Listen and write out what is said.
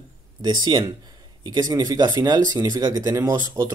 de 100. ¿Y qué significa final? Significa que tenemos otro